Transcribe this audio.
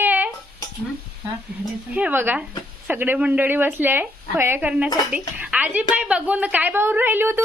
हे बघा, सगळे मंडळी बसले आहे फया करण्यासाठी. आजी पाय बघून काय बघून राहिली होती?